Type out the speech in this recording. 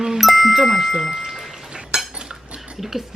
진짜 맛있어요. 이렇게.